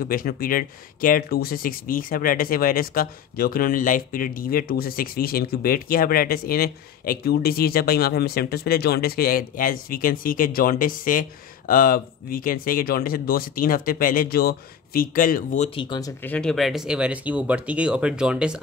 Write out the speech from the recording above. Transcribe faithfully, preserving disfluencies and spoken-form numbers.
Incubation period क्या है? To से six weeks hepatitis A virus का, जो कि उन्होंने लाइफ पीरियड दी हुई है, टू से six weeks incubate किया हेपेटाइटिस ए ने। एक्यूट डिजीज है भाई, वहाँ पे हमें सिम्टम्स मिले जॉन्डिस के। As we can see के जॉन्डिस से we can say कि जॉन्डिस से दो से तीन हफ्ते पहले जो फीकल वो थी, कंसंट्रेशन थी hepatitis A virus की, वो बढ़ती गई और फिर जॉन्डिस।